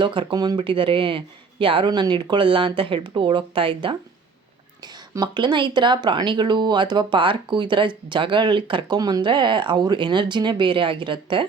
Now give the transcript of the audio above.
ಕರ್ಕೊಂಬಂದ್ಬಿಟ್ಟಿದ್ದಾರೆ, ಯಾರೂ ನನ್ನ ಹಿಡ್ಕೊಳ್ಳಲ್ಲ ಅಂತ ಹೇಳ್ಬಿಟ್ಟು ಓಡೋಗ್ತಾ ಇದ್ದ. ಮಕ್ಕಳನ್ನ ಈ ಥರ ಪ್ರಾಣಿಗಳು ಅಥವಾ ಪಾರ್ಕು ಈ ಥರ ಜಾಗಗಳಿಗೆ ಕರ್ಕೊಂಬಂದರೆ ಅವ್ರ ಎನರ್ಜಿನೇ ಬೇರೆ ಆಗಿರುತ್ತೆ.